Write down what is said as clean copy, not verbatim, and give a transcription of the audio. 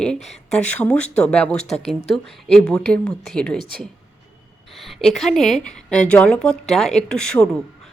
তার সমস্ত ব্যবস্থা কিন্তু এই বোটের মধ্যেই রয়েছে। এখানে জলপথটা একটু সরু।